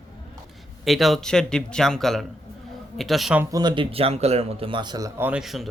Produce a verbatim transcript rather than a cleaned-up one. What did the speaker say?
এটা হচ্ছে ডিপ জাম কালার, এটা সম্পূর্ণ ডিপ জাম কালারের মধ্যে, মাশাআল্লাহ অনেক সুন্দর।